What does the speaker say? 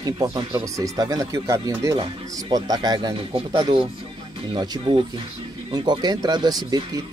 Importante para vocês, tá vendo aqui o cabinho dele, ó? Vocês podem estar carregando em computador, em notebook, ou em qualquer entrada USB que